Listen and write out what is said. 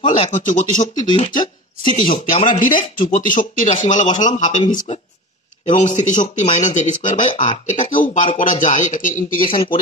এক হচ্ছে গতিশক্তি, দুই হচ্ছে স্থিতিশক্তি। আমরা ডিরেক্ট গতিশক্তির রাশিমালা বসালাম half M V square এবং স্থিতিশক্তি minus Z square by R. এটাকেও বার করা যায়, এটাকে ইন্টিগ্রেশন করে।